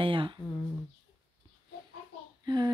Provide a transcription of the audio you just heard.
À. Ừ.